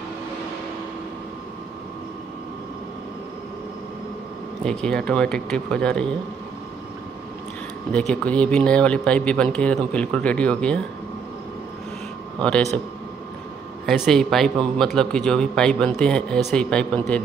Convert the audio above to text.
देखिए automatic trip हो जा रही है। देखिए ये भी नया वाली पाइप भी बन के एकदम बिल्कुल रेडी हो गया। और ऐसे ही पाइप, मतलब कि जो भी पाइप बनते हैं ऐसे ही पाइप बनते हैं।